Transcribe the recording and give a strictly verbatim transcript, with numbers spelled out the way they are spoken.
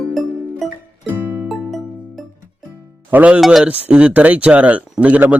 Hello viewers, இது திரைச்சாரல். இன்னைக்கு நம்ம.